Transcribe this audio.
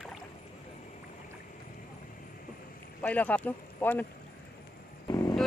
ไปแล้วครับเนาะปล่อยมัน ดู